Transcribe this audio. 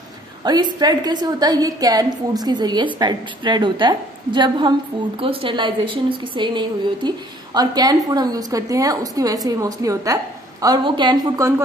और ये स्प्रेड कैसे होता है? ये can foods के जरिए स्प्रेड होता है। जब हम फूड को स्टेरिलाइजेशन उसकी सही नहीं हुई होती और can food हम यूज करते हैं, उसकी वजह से मोस्टली होता है। और वो can food कौन कौन